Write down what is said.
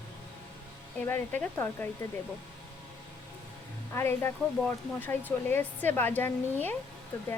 এবার এটাকে তরকারিতে দেব। আর এই দেখো বট মশাই চলে এসছে বাজার নিয়ে। তো।